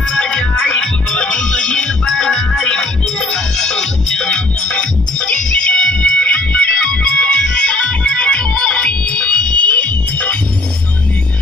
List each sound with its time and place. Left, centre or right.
0.1 s music: centre